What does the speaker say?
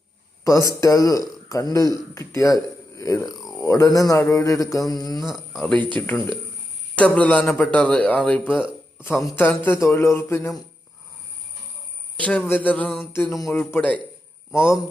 FASTag കണ്ടു കിട്ടിയാൽ ഉടനെ നടപടിയെടുക്കുമെന്ന് അറിയിച്ചിട്ടുണ്ട്. അടുത്ത പ്രധാനപ്പെട്ട അറിയിപ്പ്, സംസ്ഥാനത്തെ തൊഴിലുറപ്പിനും റേഷൻ വിതരണത്തിനും ഉൾപ്പെടെ മുഖം.